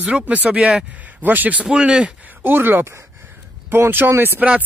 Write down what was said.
Zróbmy sobie właśnie wspólny urlop połączony z pracą.